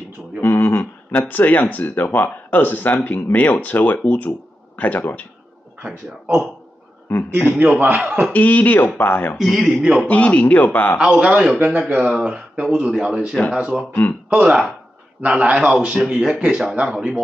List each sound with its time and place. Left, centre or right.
0.4 s a sound: left
1.3 s speech: left
5.8 s speech: right
7.1 s speech: left
7.5 s speech: right
8.3 s speech: left
9.4 s a man's voice: centre
10.0 s speech: left
11.0 s speech: centre